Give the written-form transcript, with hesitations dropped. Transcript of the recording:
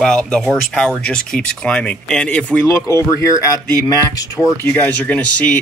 Well, the horsepower just keeps climbing. And if we look over here at the max torque, you guys are going to see